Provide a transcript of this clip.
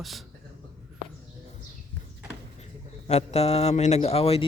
At may nag-aaway dito.